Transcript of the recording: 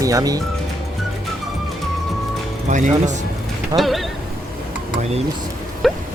Yummy. My name is. Huh? My name is.